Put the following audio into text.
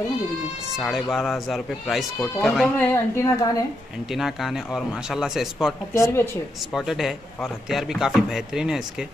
12,500 रुपये price quote कर रहे हैं। एंटीना कान है, एंटीना कान है और माशाल्लाह से स्पॉट हथियार भी अच्छे स्पॉटेड है और हथियार भी काफ़ी बेहतरीन है इसके।